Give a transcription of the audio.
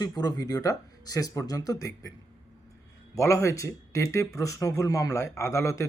পুরো ভিডিওটা শেষ পর্যন্ত দেখবেন। বলা হয়েছে, টেটে প্রশ্নভুল মামলায় আদালতের।